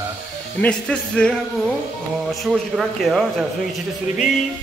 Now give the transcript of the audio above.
MS 테스트하고 출고시키도록 할게요. 자, 조종기 GT3B.